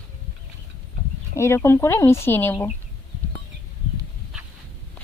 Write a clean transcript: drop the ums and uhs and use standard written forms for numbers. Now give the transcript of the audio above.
এইরকম করে মিশিয়ে নেব।